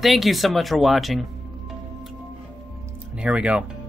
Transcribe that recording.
Thank you so much for watching. And here we go.